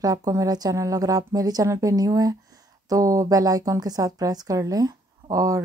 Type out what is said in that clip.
आपको मेरा चैनल, अगर आप मेरे चैनल पे न्यू हैं तो बेल आइकॉन के साथ प्रेस कर लें और।